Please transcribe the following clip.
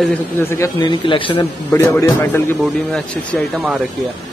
देख सकते हो जैसे कि आप नई नई कलेक्शन है, बढ़िया बढ़िया मेटल की बॉडी में अच्छी अच्छी आइटम आ रखी है।